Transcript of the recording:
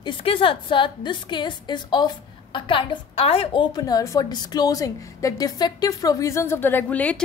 इसके साथ साथ this case is of a kind of eye opener for disclosing the defective provisions of the regulating.